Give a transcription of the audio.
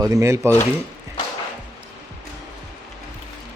பகுதி மேல் பகுதி.